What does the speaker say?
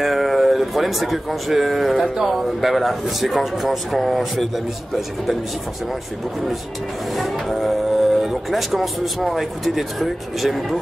Le problème, c'est que quand je. T'as le temps, hein. Bah voilà, c'est quand je fais de la musique, bah, j'écoute pas de musique forcément, je fais beaucoup de musique. Donc là, je commence tout doucement à écouter des trucs. J'aime beaucoup.